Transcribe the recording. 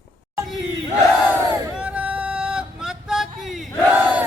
Bharat Mata key.